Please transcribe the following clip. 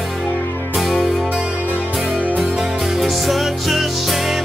It's such a shame.